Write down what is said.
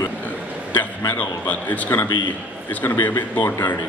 Death metal, but it's gonna be a bit more dirty.